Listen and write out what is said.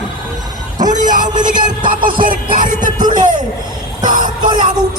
খুনি আওয়ামী লীগের তাপসের গাড়িতে তুলে তারপরে আগুন।